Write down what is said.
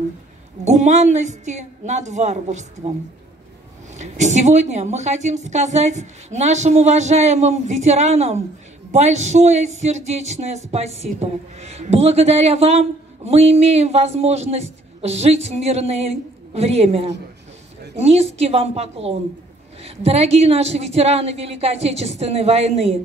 Гуманности над варварством. Сегодня мы хотим сказать нашим уважаемым ветеранам большое сердечное спасибо. Благодаря вам мы имеем возможность жить в мирное время. Низкий вам поклон. Дорогие наши ветераны Великой Отечественной войны,